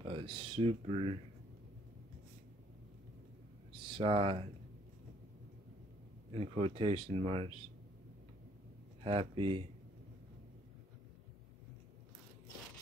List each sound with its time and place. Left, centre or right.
0.0 s speech: centre
3.8 s speech: centre
6.3 s speech: right
9.0 s speech: centre